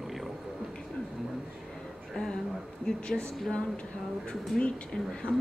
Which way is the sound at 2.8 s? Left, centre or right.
Centre.